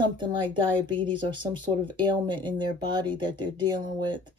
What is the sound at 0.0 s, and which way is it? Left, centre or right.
Speech, centre.